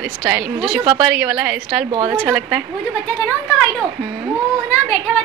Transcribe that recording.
Style मुझे शिफा पर ये वाला हेयर स्टाइल बहुत अच्छा लगता है। वो जो बच्चा था ना उनका वाइडो, वो ना बैठा हुआ।